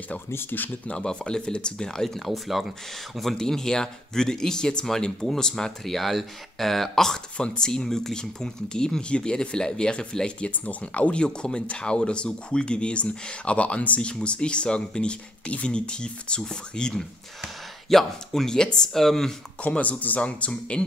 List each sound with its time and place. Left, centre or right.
0.3 s speech: left
0.8 s speech: left; by 2.6 s centre
3.3 s speech: centre
7.3 s speech: left
10.5 s speech: left; by 17.0 s centre
17.8 s speech: centre
19.6 s speech: left